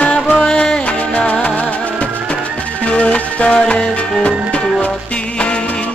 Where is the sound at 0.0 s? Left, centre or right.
Left.